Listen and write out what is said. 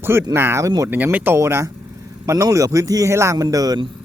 พืชหนาไปหมดอย่างนั้นไม่โตนะ มันต้องเหลือพื้นที่ให้รากมันเดิน